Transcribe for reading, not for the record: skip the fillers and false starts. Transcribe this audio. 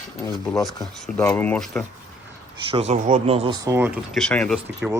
Ось, будь ласка, сюди ви можете що завгодно засунути. Тут кишені досить таки великі.